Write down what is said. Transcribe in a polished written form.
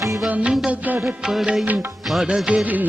வந்த கடற்படையின் படகெறிந்த.